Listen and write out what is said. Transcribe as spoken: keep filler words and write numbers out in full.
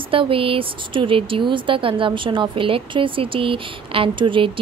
The waste, to reduce the consumption of electricity, and to reduce.